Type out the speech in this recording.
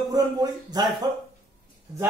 पुरणपोळी, जायफळ.